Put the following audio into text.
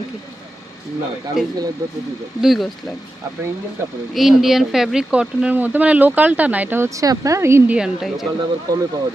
না, কামিজে লাগবে 2 গজ। 2 গজ লাগবে। আপনার ইন্ডিয়ান কাপড়। ইন্ডিয়ান ফ্যাব্রিক কটনের মধ্যে, মানে লোকালটা না, এটা হচ্ছে আপনার ইন্ডিয়ানটাই। লোকালটা আবার কমে পাওয়া।